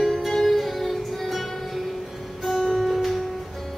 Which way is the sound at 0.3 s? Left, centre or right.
Centre.